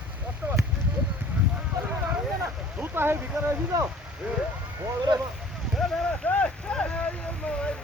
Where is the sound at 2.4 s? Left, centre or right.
Right.